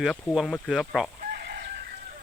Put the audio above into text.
ขือพวงมะเขือเปราะ